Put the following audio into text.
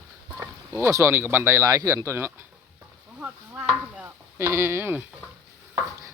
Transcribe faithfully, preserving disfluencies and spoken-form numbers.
โอ้ช่วงนี้ก็บันไดหลายขึ้นตัวนี้เนาะ หอดข้างล่างพุ่นแล้ว แหม